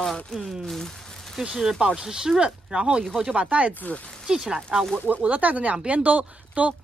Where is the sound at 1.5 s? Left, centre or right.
Centre.